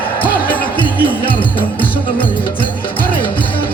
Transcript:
হলে নাকি ইয়ার কন্ডিশন রয়েছে। আরে।